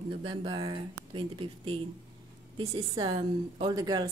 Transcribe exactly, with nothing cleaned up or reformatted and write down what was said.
November twenty fifteen. This is um, all the girls.